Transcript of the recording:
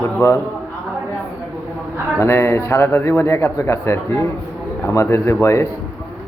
Football, মানে সারাটা জীবন একাত্র কাটছে আর কি, আমাদের যে বয়স।